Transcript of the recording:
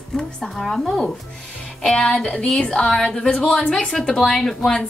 Move, Sahara, move. And these are the visible ones mixed with the blind ones.